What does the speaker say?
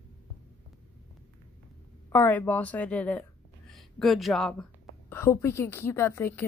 Alright, boss, I did it. Good job. Hope we can keep that thing.